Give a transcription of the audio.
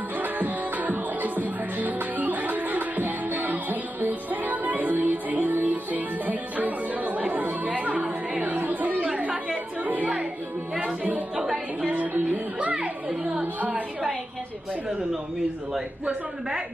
You caught that too? What? That shit, you probably ain't catch it. What? You probably ain't catch it, but she doesn't know music like What's on the back?